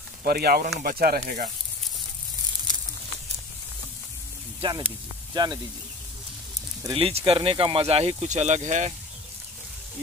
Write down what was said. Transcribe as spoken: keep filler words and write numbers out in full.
पर्यावरण बचा रहेगा। जाने दीजिए, जाने दीजिए। रिलीज करने का मजा ही कुछ अलग है।